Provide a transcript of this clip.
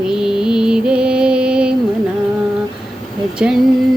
रे मना. प्रचंड.